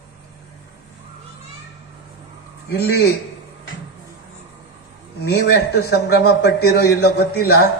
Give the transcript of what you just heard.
ಇಲ್ಲಿ ನೀವೆಷ್ಟು ಸಂಭ್ರಮ ಪಟ್ಟಿರೋ ಇಲ್ಲೋ ಗೊತ್ತಿಲ್ಲ.